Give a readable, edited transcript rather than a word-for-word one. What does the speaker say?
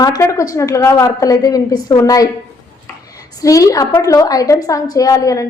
మాట్లాడుకొచ్చినట్లుగా వార్తలు అయితే వినిపిస్తూ ఉన్నాయి. శ్రీలీల అప్పట్లో ఐటమ్ సాంగ్ చేయాలి అని.